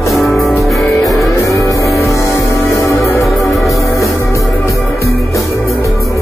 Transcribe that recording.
(no speech)